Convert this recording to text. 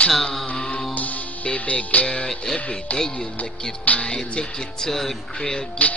Baby girl, every day you looking fine. Take you to the crib, get